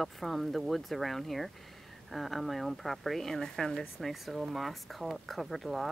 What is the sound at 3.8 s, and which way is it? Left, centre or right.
Speech, centre.